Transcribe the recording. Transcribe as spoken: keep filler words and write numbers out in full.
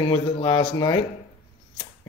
With it last night.